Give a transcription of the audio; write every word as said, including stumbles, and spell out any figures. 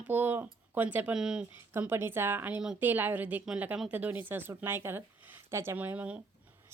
कोणत्या पण कंपनीचा आणि मग तेल आयुर्वेदिक म्हणलं का मग त्या दोन्हीचं सूट नाही करत, त्याच्यामुळे मग.